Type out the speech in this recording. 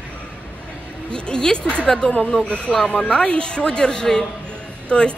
Есть у тебя дома много хлама, на, еще держи. То есть.